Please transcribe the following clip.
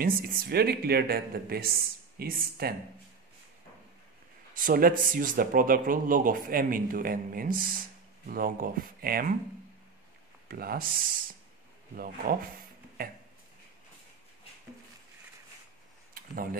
Means it's very clear that the base is 10. So let's use the product rule. Log of m into n means log of m plus log of n. Now